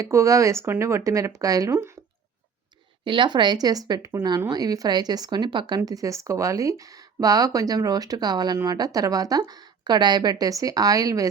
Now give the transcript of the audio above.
ఎక్కువగా వేసుకోండి ఒట్టి మిరపకాయలు. ఇలా ఫ్రై చేసి పెట్టుకున్నాను. ఇవి ఫ్రై చేసుకొని పక్కన తీసేసుకోవాలి. బాగా కొంచెం రోస్ట్ కావాలన్నమాట. తర్వాత కడాయి పెట్టేసి ఆయిల్.